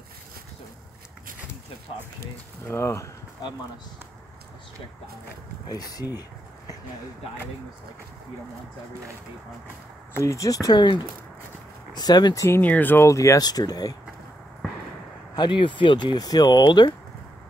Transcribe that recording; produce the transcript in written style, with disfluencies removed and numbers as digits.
So in tip-top shape. Oh. I'm on a strict diet. I see. Yeah, dieting is like feed them once every like 8 months. So you just turned 17 years old yesterday. How do you feel? Do you feel older?